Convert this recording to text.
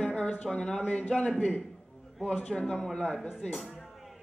Earth strong, you know what I mean? Johnny P, more strength and more life, you see.